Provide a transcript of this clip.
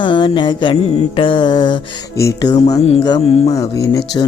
గంట ఇటు మంగమ్మ వినుచు.